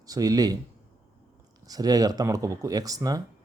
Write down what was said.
So ಇಲ್ಲಿ ಸರಿಯಾಗಿ ಅರ್ಥ ಮಾಡ್ಕೋಬೇಕು. ಎಕ್ಸ್ನ.